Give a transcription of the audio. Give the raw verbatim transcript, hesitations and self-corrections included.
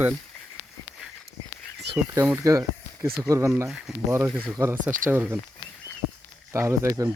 ছুটকে মুটকে কিছু করবেন না, বড় কিছু করার চেষ্টা করবেন, তাহলে দেখবেন।